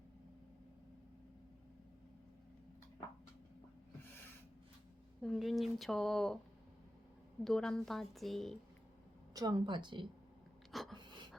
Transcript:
공주님 저 노란 바지. 주황 바지.